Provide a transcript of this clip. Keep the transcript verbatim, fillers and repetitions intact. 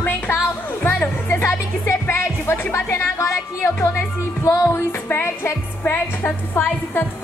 Mental, mano, cê sabe que cê perde. Vou te batendo agora que eu tô nesse flow, expert, expert, tanto faz e tanto.